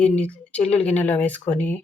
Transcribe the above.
దీన్ని చిల్లులు గిన్నెలో వేసుకొని.